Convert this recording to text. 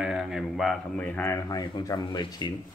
Ngày 3 tháng 12 năm 2019.